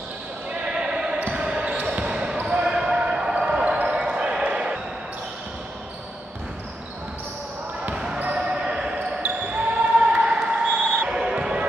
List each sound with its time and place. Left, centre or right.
0.7 s basketball bounce: centre
7.9 s basketball bounce: centre